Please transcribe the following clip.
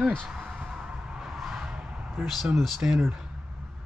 Nice. There's some of the standard.